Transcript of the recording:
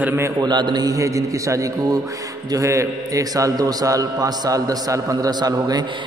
घर में औलाद नहीं है, जिनकी शादी को जो है 1 साल, 2 साल, 5 साल, 10 साल, 15 साल हो गए।